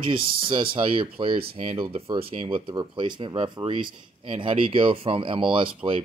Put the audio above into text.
Would you assess how your players handled the first game with the replacement referees, and how do you go from MLS play